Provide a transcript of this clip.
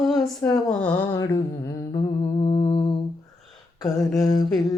കനവിൽ.